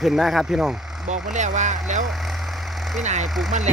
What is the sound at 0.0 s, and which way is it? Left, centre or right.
Speech, centre.